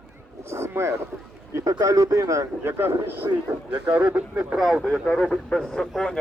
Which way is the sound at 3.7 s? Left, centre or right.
Right.